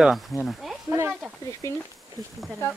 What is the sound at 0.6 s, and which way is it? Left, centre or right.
Snake, centre.